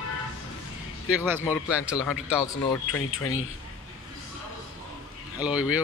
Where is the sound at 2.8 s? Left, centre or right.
Left.